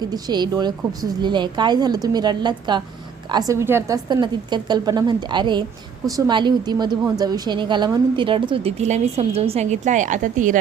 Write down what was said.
की तिचे डोळे खूप सुजलेले आहे. काय झालं, तुम्ही रडलात का असं विचारत असताना तितक्यात कल्पना म्हणते, अरे कुसुम आली होती, मधुभाऊंचा विषय निघाला म्हणून ती रडत होती, तिला मी समजावून सांगितलं आहे, आता ती.